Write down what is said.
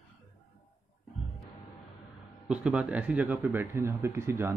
उसके बाद ऐसी जगह पे बैठें जहाँ पे किसी।